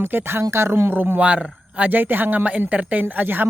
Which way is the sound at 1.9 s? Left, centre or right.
Right.